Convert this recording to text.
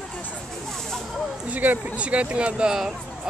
You should get a thing of the.